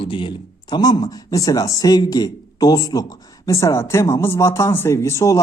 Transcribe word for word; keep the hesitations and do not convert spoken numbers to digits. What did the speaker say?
Diyelim. Tamam mı? Mesela sevgi, dostluk. Mesela temamız vatan sevgisi olabilir.